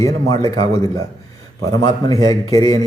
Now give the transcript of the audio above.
ಏನು ಮಾಡಲಿಕ್ಕೆ ಆಗೋದಿಲ್ಲ. ಪರಮಾತ್ಮನಿಗೆ ಹೇಗೆ ಕೆರೆಯ.